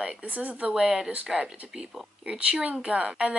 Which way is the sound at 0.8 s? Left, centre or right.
Centre.